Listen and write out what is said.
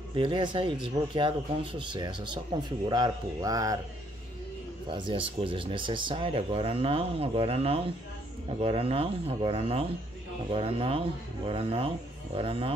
Beleza aí, desbloqueado com sucesso. É só configurar, pular, fazer as coisas necessárias. Agora não, agora não, agora não, agora não, agora não, agora não, agora não.